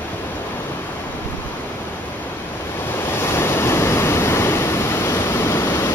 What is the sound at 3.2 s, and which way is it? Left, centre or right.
Waves, left.